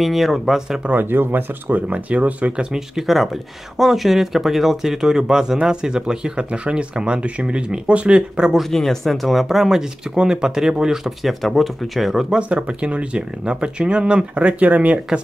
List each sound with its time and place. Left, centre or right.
0.0 s speech: centre
0.9 s speech: right
1.9 s speech: right
2.5 s speech: centre
3.0 s speech: centre
8.5 s speech: centre
11.2 s speech: centre
12.4 s speech: right